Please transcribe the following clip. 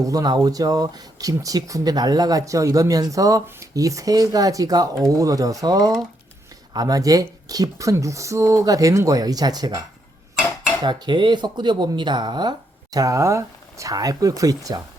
우러나오죠. 김치 군대 날라갔죠. 이러면서 이 세 가지가 어우러져서 아마 이제 깊은 육수가 되는 거예요. 이 자체가. 자, 계속 끓여봅니다. 자, 잘 끓고 있죠.